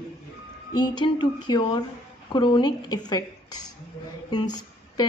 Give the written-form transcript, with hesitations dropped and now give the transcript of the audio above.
Eaten to cure chronic effects in.